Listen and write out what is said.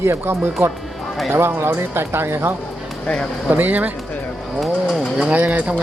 เหยียบก็มือกด ใช่ครับ แต่ว่าของเรานี่แตกต่างจากเขา ใช่ครับ ตัวนี้ใช่ไหม เซนเซอร์ครับ โอ้ยังไงยังไงทำ